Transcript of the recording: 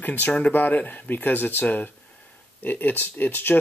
Concerned about it because it's just.